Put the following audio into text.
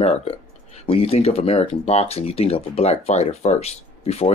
America. When you think of American boxing, you think of a black fighter first, before